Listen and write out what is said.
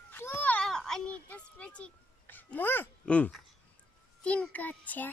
अनि त्यसपछि म 3 कक्षा।